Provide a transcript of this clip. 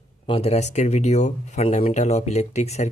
আমাদের আজকের video fundamental of electric.